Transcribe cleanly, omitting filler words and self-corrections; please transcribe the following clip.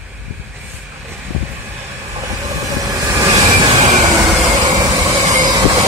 (no speech)